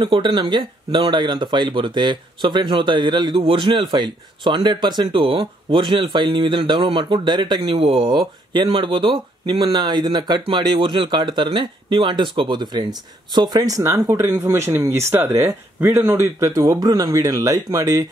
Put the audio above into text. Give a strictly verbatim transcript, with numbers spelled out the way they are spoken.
ಕೊಟ್ರೆ ನಮಗೆ ಡೌನ್ಲೋಡ್ ಆಗಿರೋಂಥ ಫೈಲ್ ಬರುತ್ತೆ. ಸೊ ಫ್ರೆಂಡ್ಸ್, ನೋಡ್ತಾ ಇದ್ದೀರಲ್ಲ, ಇದು original file. So hundred percent original file. ನೀವು ಇದನ್ನ ಡೌನ್ಲೋಡ್ ಮಾಡ್ಕೊಂಡು ಡೈರೆಕ್ಟ್ ಆಗಿ ನೀವು ಏನ್ ಮಾಡ್ಬೋದು, ನಿಮ್ಮನ್ನ ಇದನ್ನ ಕಟ್ ಮಾಡಿ ಒರಿಜಿನಲ್ ಕಾರ್ಡ್ ತರನೇ ನೀವು ಅಂಟಿಸ್ಕೋಬಹುದು friends. So friends, ನಾನು ಕೊಟ್ಟಿರೋ ಇನ್ಫಾರ್ಮೇಶನ್ ನಿಮ್ಗೆ ಇಷ್ಟ ಆದ್ರೆ ವಿಡಿಯೋ ನೋಡಿ ಪ್ರತಿ ಒಬ್ರು ನಮ್ಮ ವಿಡಿಯೋನ ಲೈಕ್ ಮಾಡಿ.